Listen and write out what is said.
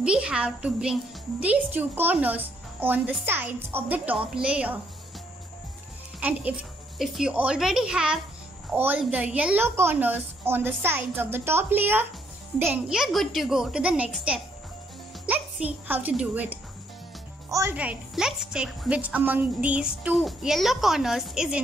We have to bring these two corners on the sides of the top layer. And if you already have all the yellow corners on the sides of the top layer, then you're good to go to the next step. Let's see how to do it. Alright, let's check which among these two yellow corners is in.